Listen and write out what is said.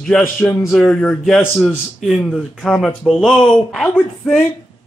Suggestions or your guesses in the comments below. I would think